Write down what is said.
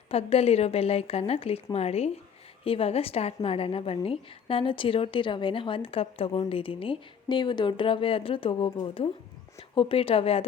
ಪಕ್ಕದಲ್ಲಿರೋ ಬೆಲ್ಲೈಕನ್ನ ಕ್ಲಿಕ್ ಮಾಡಿ. ಇವಾಗ ಸ್ಟಾರ್ಟ್ ಮಾಡೋಣ ಬನ್ನಿ. ನಾನು ಚಿರೋಟಿ ರವೆನ 1 ಕಪ್ ತೊಗೊಂಡಿದ್ದೀನಿ. ನೀವು ದೊಡ್ಡ ರವೆ ಆದರೂ ತೊಗೋಬೋದು, ಉಪ್ಪಿಟ್ಟು ರವೆ ಆದರೂ.